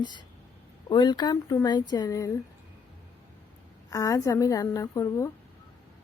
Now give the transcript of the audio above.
Welcome to my channel. আজ আমি রান্না করব।